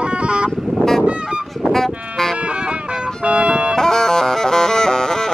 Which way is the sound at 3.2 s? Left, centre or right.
Right.